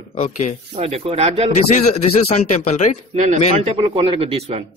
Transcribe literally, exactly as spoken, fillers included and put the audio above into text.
Okay. हाँ, देखो राजा लोग। This is this is Sun Temple, right? No, no, Sun Temple corner this one.